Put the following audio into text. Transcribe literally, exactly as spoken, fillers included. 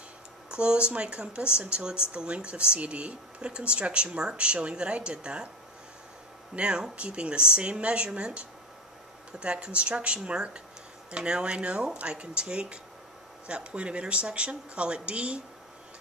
Close my compass until it's the length of C D. Put a construction mark showing that I did that. Now, keeping the same measurement, put that construction mark, and now I know I can take that point of intersection, call it D.